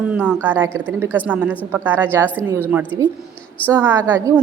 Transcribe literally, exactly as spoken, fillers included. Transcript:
ಖಾರ ಹಾಕಿರ್ತೀನಿ, because ನಮ್ಮ ಮನೇಲಿ ಸ್ವಲ್ಪ ಖಾರ ಜಾಸ್ತಿನೇ ಯೂಸ್ ಮಾಡ್ತೀವಿ. ಸೊ ಹಾಗಾಗಿ.